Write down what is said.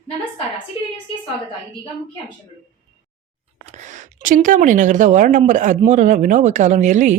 ನಮಸ್ಕಾರ, ಸಿಟಿವಿ ನ್ಯೂಸ್ಗೆ ಸ್ವಾಗತ. ಇದೀಗ ಮುಖ್ಯಾಂಶಗಳು. ಚಿಂತಾಮಣಿ ನಗರದ ವಾರ್ಡ್ ನಂಬರ್ 13ರ ವಿನೋಬ ಕಾಲೋನಿಯಲ್ಲಿ.